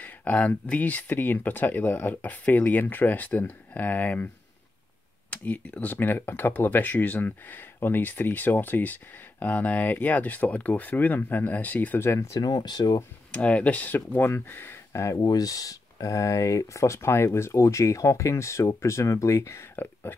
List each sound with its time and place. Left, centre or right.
0.0 s speech: centre
5.3 s speech: centre
12.0 s speech: left
12.4 s speech: left
13.3 s speech: centre; by 15.2 s left
15.2 s speech: left